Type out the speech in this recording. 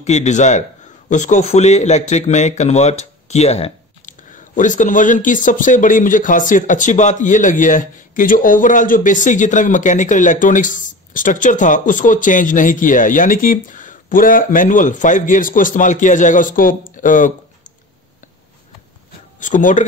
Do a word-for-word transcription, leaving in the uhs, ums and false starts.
की डिजायर उसको fully electric में कन्वर्ट किया है। और इस कन्वर्जन की सबसे बड़ी मुझे खासियत, अच्छी बात यह लगी है कि जो ओवरऑल जो बेसिक जितना भी mechanical electronics structure था उसको चेंज नहीं किया है, यानी कि पूरा manual five gears को इस्तेमाल किया जाएगा, उसको आ, उसको मोटर।